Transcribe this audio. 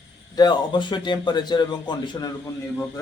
এটা অবশ্যই টেম্পারেচার এবং কন্ডিশনের উপর নির্ভর করে।